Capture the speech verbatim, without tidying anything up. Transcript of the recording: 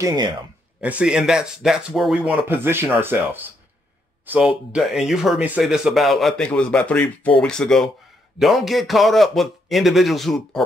Them. And see, and that's, that's where we want to position ourselves. So, and you've heard me say this about, I think it was about three, four weeks ago. Don't get caught up with individuals who are